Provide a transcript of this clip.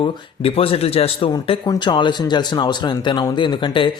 డిపాజిట్లు చేస్తూ ఉంటే కొంచెం ఆలోచించాల్సిన అవసరం ఎంతైనా ఉంది. ఎందుకంటే